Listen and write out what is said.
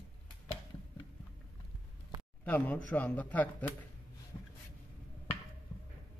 Tamam, şu anda taktık.